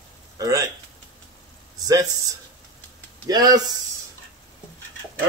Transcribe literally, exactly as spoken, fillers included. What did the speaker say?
All right. Zest. Yes. All